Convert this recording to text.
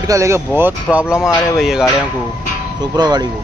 का लेके बहुत प्रॉब्लम आ रहे है भाई ये गाड़ियों को, सुप्रो गाड़ी को।